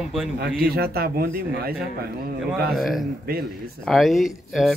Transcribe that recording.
Aqui já tá bom demais, rapaz. Um lugarzinho, beleza. Aí,